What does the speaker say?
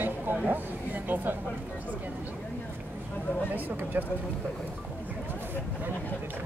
Dat is ook, ik heb Jeff trouwens ook.